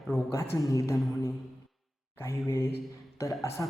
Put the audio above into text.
रोगाचं निधन होणे. काही वेळेस तर असा.